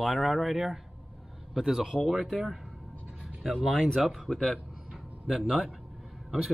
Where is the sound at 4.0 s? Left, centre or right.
Centre.